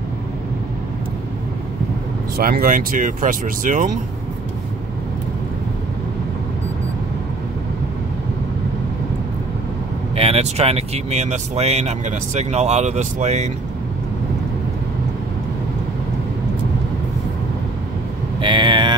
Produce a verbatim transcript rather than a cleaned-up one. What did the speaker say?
So I'm going to press resume. And it's trying to keep me in this lane. I'm gonna signal out of this lane. And